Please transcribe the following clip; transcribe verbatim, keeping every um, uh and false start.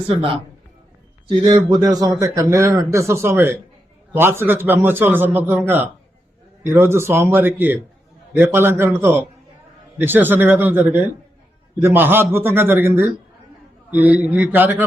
ఉన్న శ్రీదేవి భూదేవి సమేత కన్యా వెంకటేశ్వర స్వామి వార్షిక బ్రహ్మోత్సవాల సందర్భంగా ఈరోజు స్వామివారికి దీపాలంకరణతో విశేష నివేదనలు జరిగాయి. ఇది మహా అద్భుతంగా జరిగింది. ఈ ఈ కార్యక్రమం.